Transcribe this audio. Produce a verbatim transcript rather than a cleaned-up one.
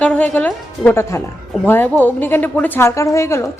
হয়ে গেল গোটা থানা। ভয়াবহ অগ্নিকাণ্ডে পড়ে ছারখার হয়ে গেল।